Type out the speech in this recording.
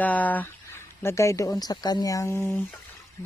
Lagay doon sa kanyang.